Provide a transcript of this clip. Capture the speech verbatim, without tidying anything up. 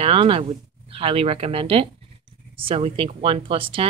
Down, I would highly recommend it. So we think one plus ten.